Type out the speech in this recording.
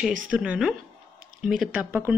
చేస్తున్నాను. మీకు తప్పకుండా.